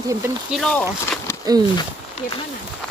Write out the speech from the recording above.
ถิ่มเป็นกิโล เก็บมันน่ะ